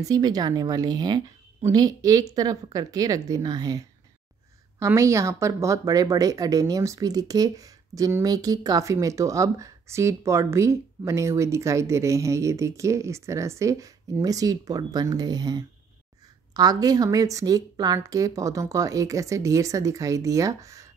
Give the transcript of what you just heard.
में जाने वाले हैं उन्हें एक तरफ करके रख देना है। हमें यहाँ पर बहुत बड़े बड़े एडेनियम्स भी दिखे, जिनमें कि काफ़ी में तो अब सीड पॉट भी बने हुए दिखाई दे रहे हैं। ये देखिए, इस तरह से इनमें सीड पॉट बन गए हैं। आगे हमें स्नेक प्लांट के पौधों का एक ऐसे ढेर सा दिखाई दिया।